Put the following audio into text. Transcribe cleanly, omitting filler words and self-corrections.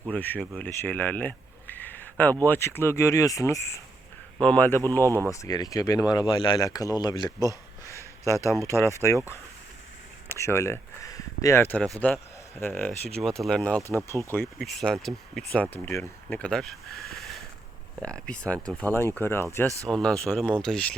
Uğraşıyor böyle şeylerle. Ha, bu açıklığı görüyorsunuz. Normalde bunun olmaması gerekiyor. Benim arabayla alakalı olabilir bu. Zaten bu tarafta yok. Şöyle. Diğer tarafı da şu cıvataların altına pul koyup 3 santim, 3 santim diyorum. Ne kadar? Ya 1 santim falan yukarı alacağız. Ondan sonra montaj işlemi.